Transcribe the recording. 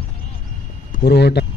ஒரு ஓட்டம்.